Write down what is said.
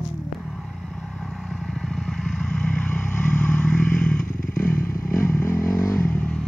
(no speech)